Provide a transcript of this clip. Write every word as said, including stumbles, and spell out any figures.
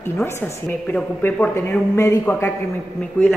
Y no es así. Me preocupé por tener un médico acá que me, me cuide las